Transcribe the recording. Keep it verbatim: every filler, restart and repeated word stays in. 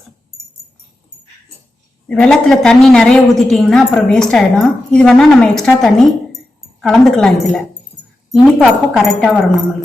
வெல்லத்தில் தண்ணி நிறைய ஊற்றிட்டிங்கன்னா அப்புறம் வேஸ்ட் ஆகிடும். இது வேணால் நம்ம எக்ஸ்ட்ரா தண்ணி கலந்துக்கலாம். இதில் இனிப்பு அப்போ கரெக்டாக வரும் நம்மளுக்கு.